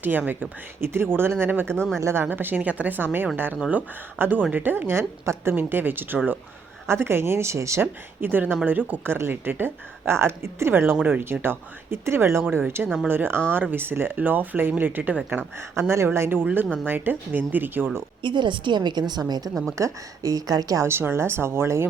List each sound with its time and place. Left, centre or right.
0.0 s a woman's voice: right
1.7 s speech: centre
2.0 s a woman's voice: right
2.3 s a woman's voice: right
5.5 s a woman's voice: right
7.8 s a woman's voice: right
15.7 s a woman's voice: right
18.4 s a woman's voice: right
19.6 s speech: right
20.8 s a woman's voice: right